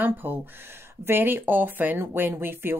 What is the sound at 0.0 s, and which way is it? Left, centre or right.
Speech, right.